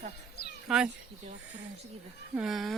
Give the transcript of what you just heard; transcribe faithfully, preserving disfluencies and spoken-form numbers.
Hay. Gidiyor turuncu gibi. Hı.